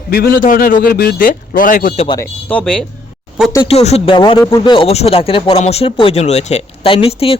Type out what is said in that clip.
বিভিন্ন ধরনের রোগের বিরুদ্ধে লড়াই করতে পারে। তবে প্রত্যেকটি ওষুধ ব্যবহারের পূর্বে অবশ্যই ডাক্তারের পরামর্শের প্রয়োজন রয়েছে, তাই নিজ থেকে।